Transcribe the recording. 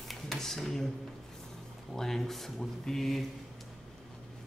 The same length would be.